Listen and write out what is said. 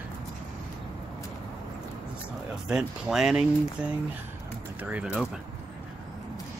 This event planning thing. I don't think they're even open.